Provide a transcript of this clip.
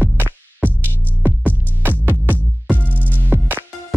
(no speech)